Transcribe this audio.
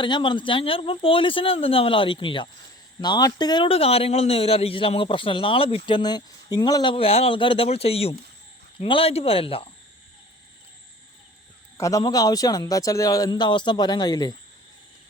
ഞാൻ പറഞ്ഞു, ഞാൻ ഇപ്പം പോലീസിനെ നമ്മൾ അറിയിക്കുന്നില്ല. നാട്ടുകാരോട് കാര്യങ്ങളൊന്നും ഇവരെ അറിയിച്ചില്ല, നമുക്ക് പ്രശ്നമില്ല. നാളെ പിറ്റേന്ന് നിങ്ങളല്ല വേറെ ആൾക്കാർ ഇതേപോലെ ചെയ്യും. നിങ്ങളായിട്ട് പറയല്ല. കഥ നമുക്ക് ആവശ്യമാണ്. എന്താ വെച്ചാൽ എന്തവസ്ഥ പറയാൻ കഴിയില്ലേ.